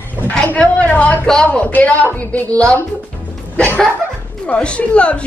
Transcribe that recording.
I go in hot caramel. Get off, you big lump. Oh, she loves